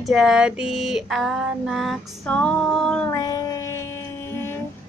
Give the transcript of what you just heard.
Jadi anak soleh.